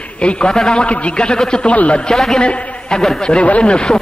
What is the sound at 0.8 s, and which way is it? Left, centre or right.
Speech, left.